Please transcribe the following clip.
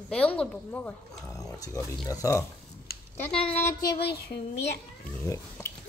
매운 걸 못 먹어요. 아, 아직 어린이라서. 짜잔 같이 해보겠습니다. 네.